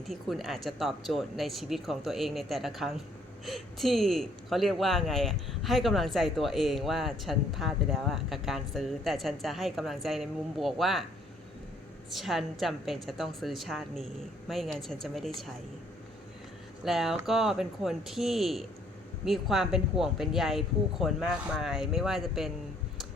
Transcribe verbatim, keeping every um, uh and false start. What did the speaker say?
ที่คุณอาจจะตอบโจทย์ในชีวิตของตัวเองในแต่ละครั้ง ที่เขาเรียกว่าไงอะให้กำลังใจตัวเองว่าฉันพลาดไปแล้วอะกับการซื้อ แต่ฉันจะให้กำลังใจในมุมบวกว่า ฉันจำเป็นจะต้องซื้อชาตินี้ ไม่งั้นฉันจะไม่ได้ใช้ แล้วก็เป็นคนที่มีความเป็นห่วงเป็นใยผู้คนมากมาย ไม่ว่าจะเป็น